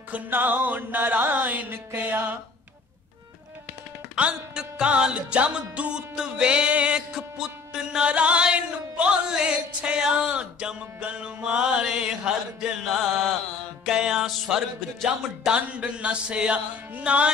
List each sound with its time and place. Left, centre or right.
0.1 s music: right
4.1 s music: centre
15.5 s music: centre